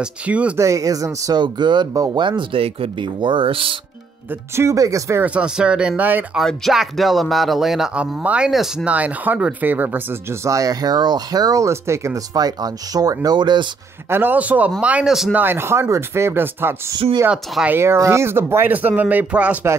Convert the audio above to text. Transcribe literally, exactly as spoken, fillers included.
Tuesday isn't so good, but Wednesday could be worse. The two biggest favorites on Saturday night are Jack Della Maddalena, a minus nine hundred favorite versus Josiah Harrell. Harrell is taking this fight on short notice, and also a minus nine hundred favorite is Tatsuya Taira. He's the brightest M M A prospect.